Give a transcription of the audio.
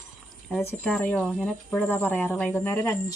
അത് വെച്ചിട്ട് അറിയോ, ഞാൻ എപ്പോഴും ഇതാ പറയാറ്, വൈകുന്നേരം ഒരു 5